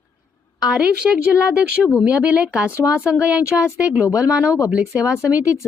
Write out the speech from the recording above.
आरिफ शेख, जिल्हाध्यक्ष, भूमी अभिलेख कास्ट महासंघ यांच्या हस्ते ग्लोबल मानव पब्लिक सेवा समितीचं.